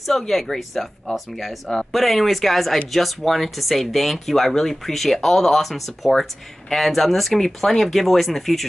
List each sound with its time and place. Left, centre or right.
0.0 s speech: centre